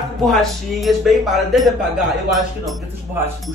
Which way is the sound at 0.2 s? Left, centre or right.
Centre.